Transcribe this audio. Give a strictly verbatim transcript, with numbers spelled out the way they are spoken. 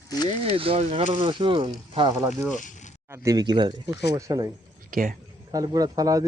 এই দশ ঘাটা রসুন ফা ফেলা দিব। আর দিবি কিভাবে? কোনো সমস্যা নাই। কে? খালি গুড়া ফেলা।